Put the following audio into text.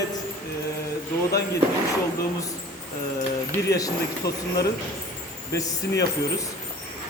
Evet, doğudan getirmiş olduğumuz 1 yaşındaki tosunların besisini yapıyoruz.